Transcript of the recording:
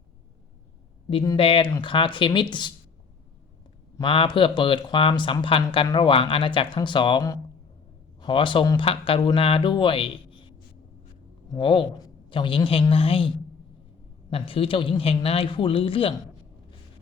ดินแดนคาเคมิส มาเพื่อเปิดความสัมพันธ์กันระหว่างอาณาจักรทั้งสอง ขอทรงพระกรุณาด้วย โอ้เจ้าหญิงแห่งนาย นั่นคือเจ้าหญิงแห่งนายผู้ลือเรื่อง